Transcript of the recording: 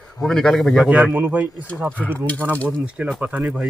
वो भी निकाल के भैया को यार मोनू भाई इस हिसाब से तो ढूंढ पाना बहुत मुश्किल है, पता नहीं भाई।